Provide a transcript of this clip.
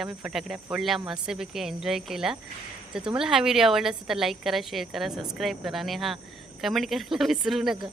आम्ही फटाकड्या फोडल्या, मस्तपैकी एन्जॉय केला. तर तुम्हाला हा व्हिडिओ आवडला असेल तर लाईक करा, शेअर करा, सबस्क्राईब करा आणि हां, कमेंट करायला विसरू नका.